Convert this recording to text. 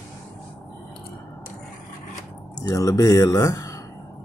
Yang lebih ialah